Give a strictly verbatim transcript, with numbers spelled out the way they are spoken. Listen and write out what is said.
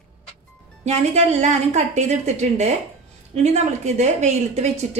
ഞാനിതെല്ലാനും cut ചെയ്തെടുത്തിട്ടുണ്ട്. ഇനി നമ്മൾക്കിത് വെയിലത്ത് വെച്ചിട്ട്